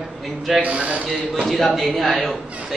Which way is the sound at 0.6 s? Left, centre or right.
Right.